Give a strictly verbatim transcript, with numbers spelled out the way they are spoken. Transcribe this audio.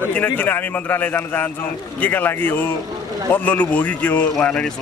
किन किन हामी मन्त्रालय जान चाहन्छौँ, के का लागि हो, पदलोलुप हो कि के हो, उहाँलाई।